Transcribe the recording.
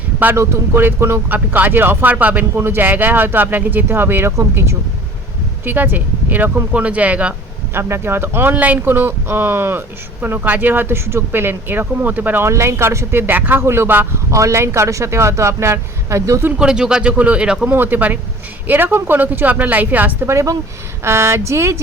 বা নতুন করে কোনো আপনি কাজের অফার পাবেন, কোনো জায়গায় হয়তো আপনাকে যেতে হবে, এরকম কিছু, ঠিক আছে? এরকম কোনো জায়গা আপনাকে হয়তো অনলাইন কোনো কাজের হয়তো সুযোগ পেলেন, এরকমও হতে পারে। অনলাইন কারোর সাথে দেখা হলো বা অনলাইন কারোর সাথে হয়তো আপনার নতুন করে যোগাযোগ হলো, এরকমও হতে পারে। এরকম কোনো কিছু আপনার লাইফে আসতে পারে। এবং যে